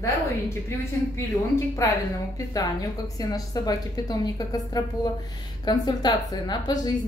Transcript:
Здоровенький, приучен к пеленке, к правильному питанию, как все наши собаки питомника Костропула. Консультации на пожизненно.